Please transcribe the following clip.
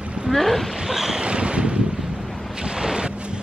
No.